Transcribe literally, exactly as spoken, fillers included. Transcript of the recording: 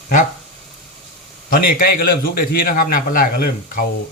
ครับ ตอนนี้ไก่ก็เริ่มสุกได้ที่นะครับน้ำปลาร้าก็เริ่มเข้า